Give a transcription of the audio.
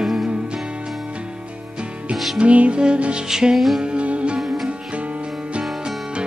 It's me that has changed.